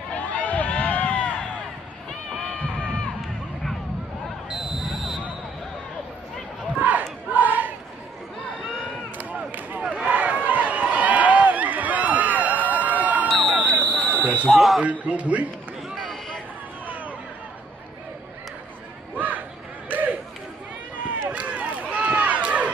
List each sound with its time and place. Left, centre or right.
0.1 s run: left
4.5 s basketball bounce: centre
6.8 s battle cry: right
9.2 s a sound: right
9.8 s run: right
13.7 s buzzer: centre
14.0 s basketball bounce: centre
14.5 s smoke detector: centre
14.8 s a man's voice: right
16.8 s a sound: right
19.1 s a sound: right
19.9 s crowd: right
21.3 s run: right